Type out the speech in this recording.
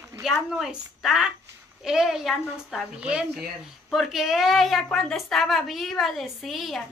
Ya no está, ella no está viendo. Porque ella cuando estaba viva decía.